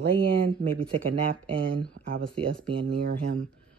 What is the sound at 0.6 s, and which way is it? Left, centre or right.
Speech, right.